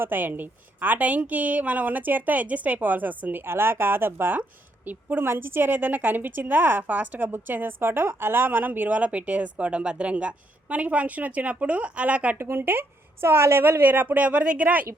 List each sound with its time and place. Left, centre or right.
0.0 s a woman's voice: right
12.4 s a woman's voice: right